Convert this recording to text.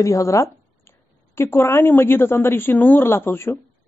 حضرات، کہِ قرآنِ مجیدس اندر یُس یہِ نوٗر لفظ چھُ۔